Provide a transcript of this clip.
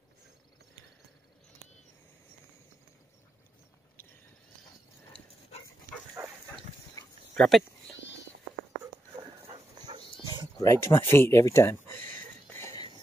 Drop it. Right to my feet every time.